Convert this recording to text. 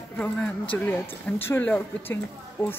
Romeo and Juliet and true love between.